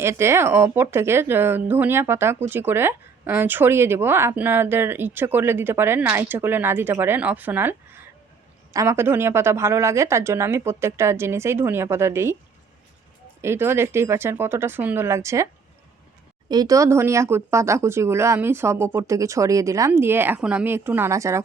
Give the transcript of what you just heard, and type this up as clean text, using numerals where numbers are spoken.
এতে ওপর থেকে ধনিয়া পাতা কুচি করে ছড়িয়ে দেব। আপনাদের ইচ্ছে করলে দিতে পারেন, না ইচ্ছে করলে না দিতে পারেন, অপশনাল। আমাকে ধনিয়া পাতা ভালো লাগে, তার জন্য আমি প্রত্যেকটা জিনিসেই ধনিয়া পাতা দিই। এই তো দেখতেই পাচ্ছেন কতটা সুন্দর লাগছে। এই তো ধনিয়া পাতা কুচিগুলো আমি সব ওপর থেকে ছড়িয়ে দিলাম। দিয়ে এখন আমি একটু নাড়াচাড়া।